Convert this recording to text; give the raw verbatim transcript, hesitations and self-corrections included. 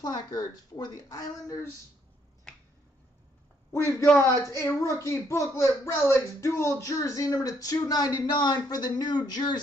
Placards for the Islanders. We've got a rookie booklet relics dual jersey number to two ninety-nine for the New Jersey.